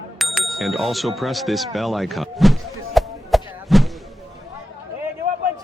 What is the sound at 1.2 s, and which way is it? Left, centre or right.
Slam, centre.